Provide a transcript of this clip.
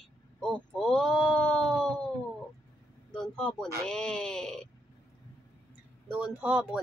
โอ้โห โดนพ่อบ่นแน่ โดนพ่อบ่น